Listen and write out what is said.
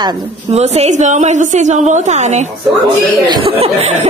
Vocês vão, mas vocês vão voltar, né? Um dia.